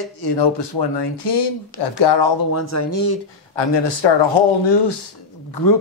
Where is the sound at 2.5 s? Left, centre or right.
Left.